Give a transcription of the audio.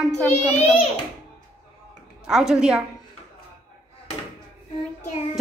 कम कम कम, आओ जल्दी आओ।